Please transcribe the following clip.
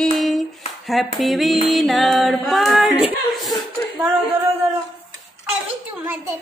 Happy winner party. দাঁড়াও দাঁড়াও দাঁড়াও। আমি তোমাদের।